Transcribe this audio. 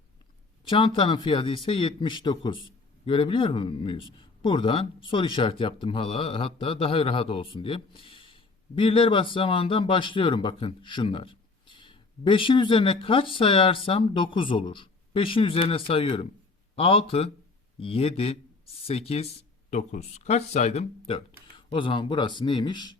Çantanın fiyatı ise 79. Görebiliyor muyuz? Buradan soru işareti yaptım hatta daha rahat olsun diye. Birler basamağından başlıyorum, bakın şunlar. 5'in üzerine kaç sayarsam 9 olur. 5'in üzerine sayıyorum. 6, 7, 8, 9. Kaç saydım? 4. O zaman burası neymiş?